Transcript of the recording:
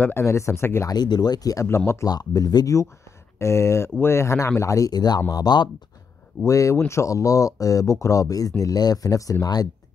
أنا لسه مسجل عليه دلوقتي قبل ما اطلع بالفيديو، وهنعمل عليه ايداع مع بعض، وان شاء الله بكره بإذن الله في نفس الميعاد.